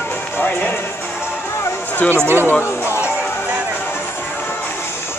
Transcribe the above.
All right, hit it. He's doing a moonwalk.